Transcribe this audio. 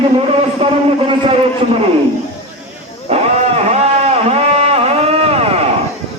మూడవ స్థానంలో కొనసాగవచ్చు మరి. ఆహాహాహా.